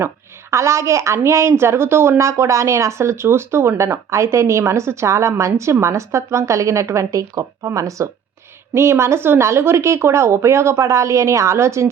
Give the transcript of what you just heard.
అలాగే అన్యాయం జరుగుతూ ఉన్నా కూడా నేను అసలు చూస్తూ ఉండను. అయితే నీ మనసు చాలా మంచి మనస్తత్వం కలిగినటువంటి గొప్ప మనసు. నీ మనసు నలుగురికి కూడా ఉపయోగపడాలి అని ఆలోచించి.